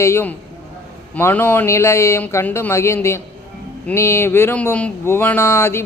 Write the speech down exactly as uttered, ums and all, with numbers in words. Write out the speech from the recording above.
மனோநிலையையும் கண்டு மகிழ்ந்தேன். நீ விரும்பும் புவனாதி.